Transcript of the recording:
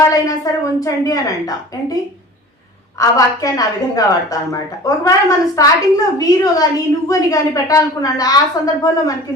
వాళ్ళైనా సరే ఉంచండి అని అంటాం. ఏంటి ఆ వాక్యాన్ని ఆ విధంగా వాడతాం అనమాట. ఒకవేళ మనం స్టార్టింగ్లో వీరు కానీ నువ్వని కానీ పెట్టాలనుకున్నాను, ఆ సందర్భంలో మనకి.